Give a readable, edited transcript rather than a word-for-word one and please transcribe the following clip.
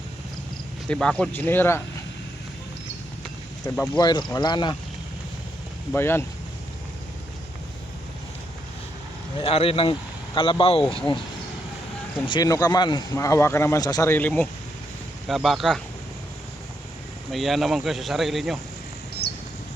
Pati bakod, sinira. Pati barbed wire, wala na. Ba yan? May-ari ng kalabaw. Kung sino ka man, maawa ka naman sa sarili mo. Sa baka. Mahiya naman kayo sa sarili nyo.